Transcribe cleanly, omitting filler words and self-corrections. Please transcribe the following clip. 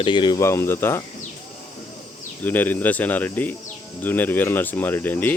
Category విభాగం జత junior Indrasena Reddy, junior Veera Narasimha Reddy అండి.